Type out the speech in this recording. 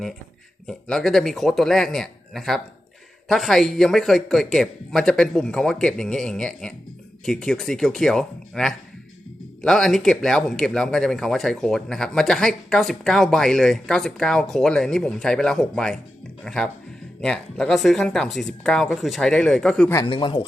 นี่แล้วก็จะมีโค้ดตัวแรกเนี่ยนะครับ ถ้าใครยังไม่เคยเก็บ มันจะเป็นปุ่มคำว่าเก็บอย่างเงี้ยอย่างเงี้ยอย่างเงี้ยเขียวเขียวสีเขียวเขียวๆนะ แล้วอันนี้เก็บแล้วผมเก็บแล้วมันก็จะเป็นคำว่าใช้โค้ดนะครับ มันจะให้ 99 ใบเลย 99 โค้ดเลย นี่ผมใช้ไปแล้ว 6 ใบนะครับ เนี่ย แล้วก็ซื้อขั้นต่ำ49 ก็คือใช้ได้เลย ก็คือแผ่นหนึ่งมัน